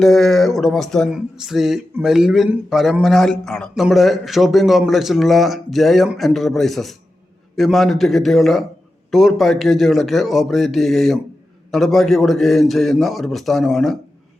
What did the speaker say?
ഉടമസ്ഥൻ ശ്രീ മെൽവിൻ പരമ്മനാൽ ആണ്. നമ്മുടെ ഷോപ്പിംഗ് കോംപ്ലക്സിലുള്ള JM enterprises വിമാന ടിക്കറ്റുകൾ, ടൂർ പാക്കേജുകളൊക്കെ ഓപ്പറേറ്റ് ചെയ്യുകയും നടപ്പാക്കി കൊടുക്കുകയും ചെയ്യുന്ന ഒരു പ്രസ്ഥാനമാണ്.